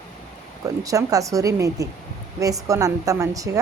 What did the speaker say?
కొంచెం కసూరి మేతి వేసుకొని అంత మంచిగా.